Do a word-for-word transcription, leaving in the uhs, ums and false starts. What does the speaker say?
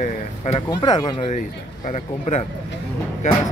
Para comprar, bueno, de isla, para comprar. Cada